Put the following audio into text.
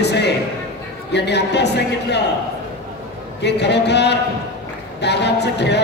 यांनी आता सांगितलं की खरोखर दादांचं खेळ.